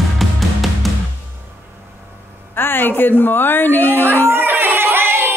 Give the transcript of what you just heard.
Hi, good morning.